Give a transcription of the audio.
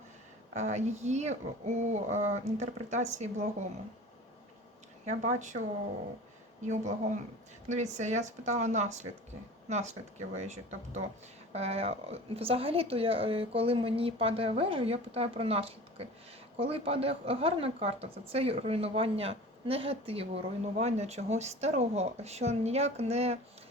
її у інтерпретації благому. Я бачу її у благому. Дивіться, я спитала наслідки вежі. Тобто, взагалі-то, коли мені падає вежа, я питаю про наслідки. Коли падає гарна карта, то це руйнування негативу, руйнування чогось старого, що ніяк не.